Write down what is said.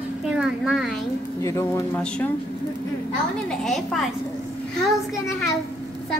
On mine. You don't want mushroom? Mm-mm. I want in the air fryer. I was gonna have some.